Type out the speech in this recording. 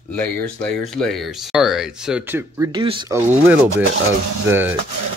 Layers, layers, layers. All right, so to reduce a little bit of the